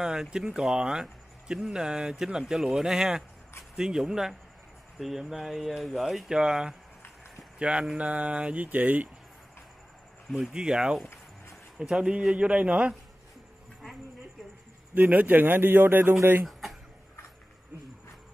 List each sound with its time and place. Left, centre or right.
0.0 s a man's voice: centre; by 9.1 s right
10.5 s a man's voice: centre
15.0 s speech: right
16.6 s a sound: centre